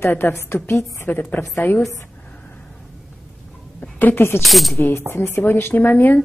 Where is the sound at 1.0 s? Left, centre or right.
Left.